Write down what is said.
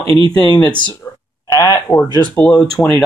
Anything that's at or just below $20.